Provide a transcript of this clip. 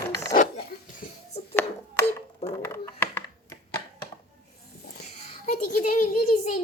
Şöyle zıplayıp. Hadi gidebiliriz.